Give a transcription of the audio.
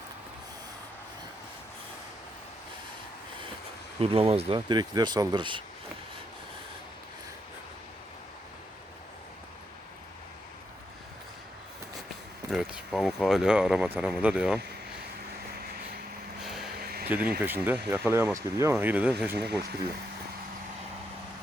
Hırlamaz da direkt gider saldırır. Evet, Pamuk hala arama taramada devam. Kedinin peşinde. Yakalayamaz kediyi ama yine de peşinde koşturuyor.